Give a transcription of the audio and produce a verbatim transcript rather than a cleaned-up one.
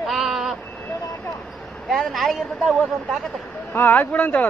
ಯಾವ್ದು ನಾಳೆಗೆ ಇರ್ತದ ಓಸ್ ಒಂದು ಕಾಕತ್ತ. ಹಾಂ, ಹಾಕ್ಬಿಡು ಅಂತ ಹೇಳ.